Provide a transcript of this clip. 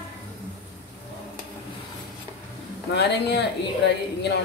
നാരങ്ങ ഈ ഡ്രൈ ഇങ്ങനെ.